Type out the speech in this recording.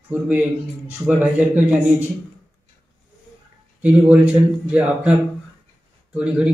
পূর্বে সুপারভাইজারকেও জানিয়েছি, তিনি বলেছেন যে আপনার তড়িঘড়ি।